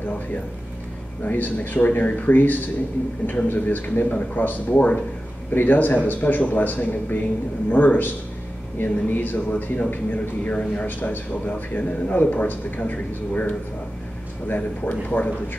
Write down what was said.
Philadelphia. Now, he's an extraordinary priest in terms of his commitment across the board, but he does have a special blessing of being immersed in the needs of the Latino community here in the Archdiocese of Philadelphia and in other parts of the country. He's aware of that important part of the